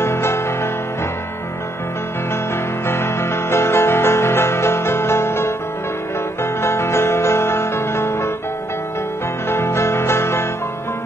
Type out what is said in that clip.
(no speech)